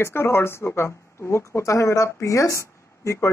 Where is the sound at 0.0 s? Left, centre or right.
Left.